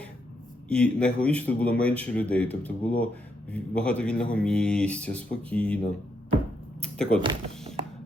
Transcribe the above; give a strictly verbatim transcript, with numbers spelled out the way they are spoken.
І найголовніше, тут було менше людей, тобто було багато вільного місця, спокійно. Так от.